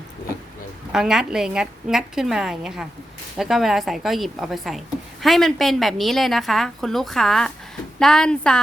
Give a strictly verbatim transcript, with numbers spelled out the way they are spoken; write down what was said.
เอางัดเลยงัดงัดขึ้นมาอย่างเงี้ยค่ะ แล้วก็เวลาใส่ก็หยิบเอาไปใส่ ให้มันเป็นแบบนี้เลยนะคะ คุณลูกค้า ด้านซ้าย